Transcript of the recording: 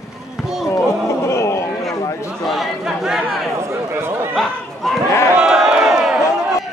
Oh, right strike.